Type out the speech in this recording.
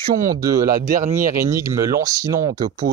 De la dernière énigme lancinante.